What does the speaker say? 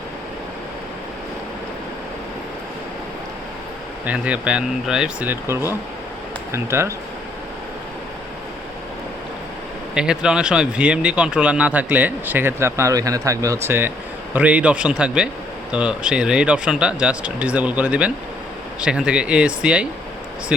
এখান থেকে pen drive select করব, এন্টার। এক্ষেত্রে অনেক সময় ভিএমডি কন্ট্রোলার না থাকলে সেক্ষেত্রে আপনার ওইখানে থাকবে হচ্ছে রেইড অপশন থাকবে, তো সেই রেইড অপশনটা জাস্ট ডিসেবল করে দিবেন। সেখান থেকে এএসসিআই।